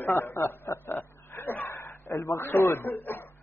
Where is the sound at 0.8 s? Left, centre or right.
Left.